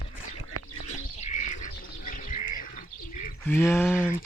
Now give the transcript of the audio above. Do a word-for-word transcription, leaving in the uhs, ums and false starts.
Więc.